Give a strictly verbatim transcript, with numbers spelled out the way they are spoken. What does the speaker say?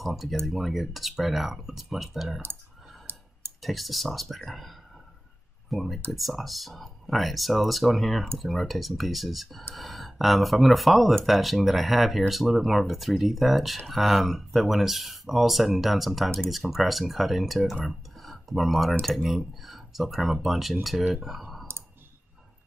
Clumped together. You want to get it to spread out. It's much better. Takes the sauce better. We want to make good sauce. All right, so let's go in here. We can rotate some pieces. Um, if I'm gonna follow the thatching that I have here, it's a little bit more of a three D thatch. Um, but when it's all said and done, sometimes it gets compressed and cut into it, or the more modern technique. So I'll cram a bunch into it.